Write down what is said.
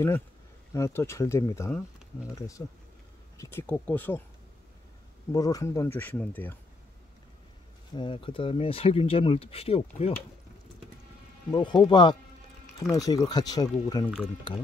또 잘 됩니다. 그래서 이렇게 꽂고서 물을 한번 주시면 돼요. 그 다음에 살균제 물도 필요 없고요. 뭐 호박 하면서 이거 같이 하고 그러는 거니까.